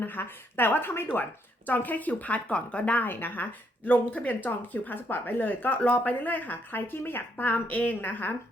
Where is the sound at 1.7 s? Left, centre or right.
Left.